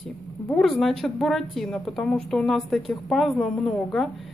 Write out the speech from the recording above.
Бур значит Буратино, потому что у нас таких пазлов много.